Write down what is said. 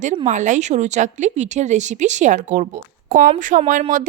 মালাই সরু চাকলি পিঠের recipe share করব। কম সময়ের মধ্যে।